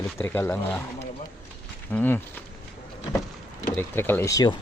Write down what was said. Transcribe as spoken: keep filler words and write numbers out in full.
Electrical ang uh, mm, electrical issue.